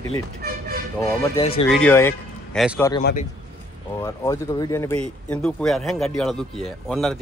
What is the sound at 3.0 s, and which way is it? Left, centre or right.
Speech, left.